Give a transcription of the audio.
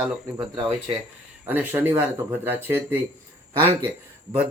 લોકની ભદ્રા હોય છે અને શનિવારે તો ભદ્રા છે જ નહીં, કારણ કે.